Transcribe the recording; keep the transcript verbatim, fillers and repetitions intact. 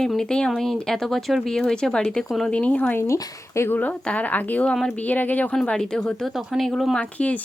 এমনিতেই আমি এত বছর বিয়ে হয়েছে, বাড়িতে কোনো দিনই হয়নি এগুলো। তার আগেও আমার বিয়ের আগে যখন বাড়িতে হতো তখন এগুলো মাখিয়েছি।